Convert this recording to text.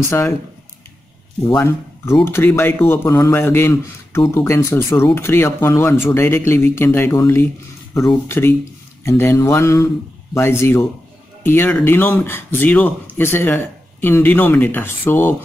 Cancel 1, root 3 by 2 upon 1 by, again 2 2 cancel, so root 3 upon 1. So directly we can write only root 3 and then 1 by 0. Here 0 is in denominator, so